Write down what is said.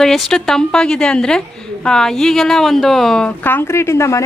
ಎಷ್ಟು ತಂಪಾಗಿದೆ ಅಂದರೆ, ಈಗೆಲ್ಲ ಒಂದು ಕಾಂಕ್ರೀಟಿಂದ ಮನೆ.